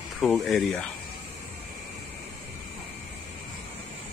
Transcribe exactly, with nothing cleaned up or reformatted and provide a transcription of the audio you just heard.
Pool area.